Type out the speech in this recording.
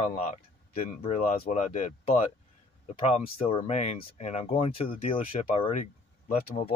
Unlocked. Didn't realize what I did, but the problem still remains, and I'm going to the dealership. I already left them a